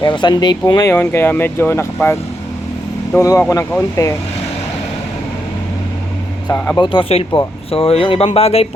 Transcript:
Pero Sunday po ngayon, kaya medyo nakapagturo ako ng kaunti sa about hose oil po. So yung ibang bagay po.